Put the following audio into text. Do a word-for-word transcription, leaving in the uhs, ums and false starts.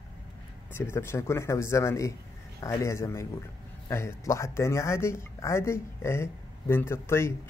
سيبتها عشان نكون إحنا والزمن إيه عليها زي ما يقولوا. اهي طلعت تاني عادي عادي اهي بنت الطير.